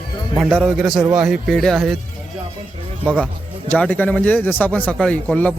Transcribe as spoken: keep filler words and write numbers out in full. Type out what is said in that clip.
भंडारा वगैरे सर्व आहे, पेढे आहेत. बघा, ज्या ठिकाणी म्हणजे जसं आपण सकाळी कोल्हापूर.